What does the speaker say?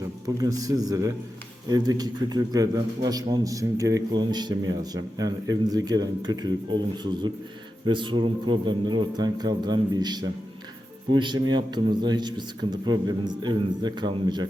Bugün sizlere evdeki kötülüklerden ulaşmanız için gerekli olan işlemi yazacağım. Yani evinize gelen kötülük, olumsuzluk ve sorun problemleri ortadan kaldıran bir işlem. Bu işlemi yaptığımızda hiçbir sıkıntı probleminiz evinizde kalmayacak.